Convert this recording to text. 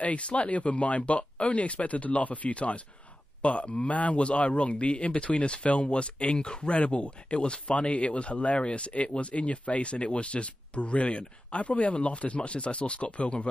a slightly open mind, but only expected to laugh a few times. But man, was I wrong. The Inbetweeners film was incredible. It was funny, it was hilarious, it was in your face, and it was just brilliant. I probably haven't laughed as much since I saw Scott Pilgrim